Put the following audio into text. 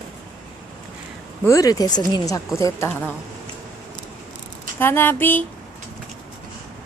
뭐를 됐어, 니는 자꾸 됐다 하나. 다나비.